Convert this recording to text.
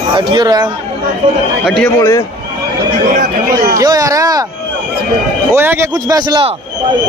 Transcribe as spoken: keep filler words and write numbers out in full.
हटिए रहा हटिए बोले क्यों यार होया क्या कुछ फैसला?